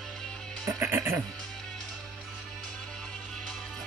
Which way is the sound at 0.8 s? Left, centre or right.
Right.